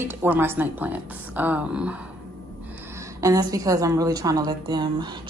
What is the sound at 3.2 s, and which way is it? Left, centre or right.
A woman's voice, centre.